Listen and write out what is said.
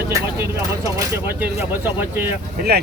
25 રૂપિયા, 225, 25 રૂપિયા, 225.